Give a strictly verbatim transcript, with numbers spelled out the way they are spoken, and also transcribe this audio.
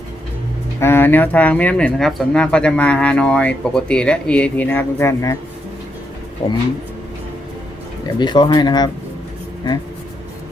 อ่าแนวทางแม่น้ำหนึ่งนะครับ ส่วนมากก็จะมาฮานอยปกติและ วี ไอ พี นะครับทุกท่านนะ ผม เดี๋ยววิเคราะห์ให้นะครับ นะ